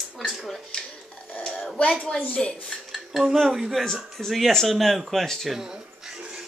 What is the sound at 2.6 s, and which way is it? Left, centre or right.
Cutlery, centre.